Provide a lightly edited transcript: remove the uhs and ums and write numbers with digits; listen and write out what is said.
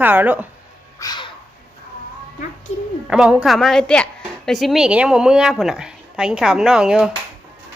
ข้าวแล้วลูก น่ากิน เอาหม้อหุงข้าวมาเอ้ยเตี้ย เอ้ยซิมี่ก็ยังบ่เมือพุ่นน่ะ ถ้ากินข้าวนำน้องอยู่